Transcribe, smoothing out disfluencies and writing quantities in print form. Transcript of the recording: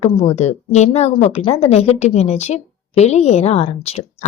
போது என்ன ஆகும் அப்படின்னா, அந்த நெகட்டிவ் எனர்ஜி வெளியேற ஆரம்பிச்சிடும்.